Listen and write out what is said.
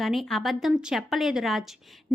కానీ అబద్ధం చెప్పలేదు రాజ్.